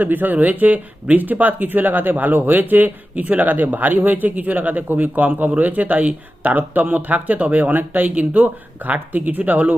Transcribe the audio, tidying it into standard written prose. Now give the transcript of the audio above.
বিষয় রয়েছে। বৃষ্টিপাত কিছু এলাকাতে ভালো হয়েছে, কিছু এলাকাতে ভারী হয়েছে, কিছু এলাকাতে খুবই কম কম রয়েছে, তাই তারতম্য থাকছে। তবে অনেকটাই কিন্তু ঘাটতি কিছুটা হলেও।